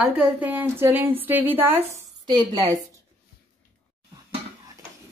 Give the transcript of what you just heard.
करते हैं। चलें, stay with us, stay blessed.